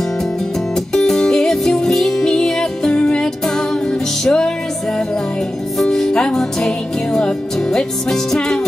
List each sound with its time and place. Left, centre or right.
0.9 s music: centre
5.9 s music: centre